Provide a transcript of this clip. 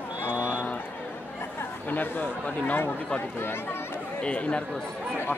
यिनीहरूको कति 9 हो कि कति थियो यार, ए यिनीहरूको।